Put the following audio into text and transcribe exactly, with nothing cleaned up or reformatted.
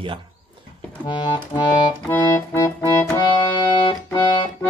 Via.